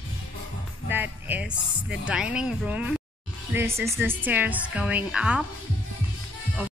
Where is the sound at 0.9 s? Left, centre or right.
Centre.